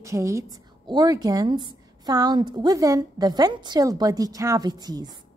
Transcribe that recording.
Organs found within the ventral body cavities.